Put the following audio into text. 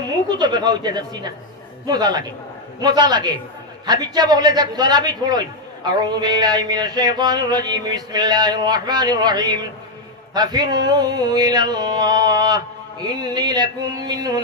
মুখও তো বেকা হইতে দেখছি না। মজা লাগে, মজা লাগে। হাফিজ সাব অকলে যে তারাবি পড়ইন, أعوذ بالله من الشيطان الرجيم، بسم الله الرحمن الرحيم، ففروا إلى الله، إني لكم منه।